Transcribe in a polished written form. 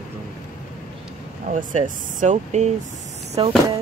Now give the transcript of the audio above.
Oh, it says Soapy.